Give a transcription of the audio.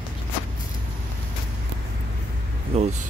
Those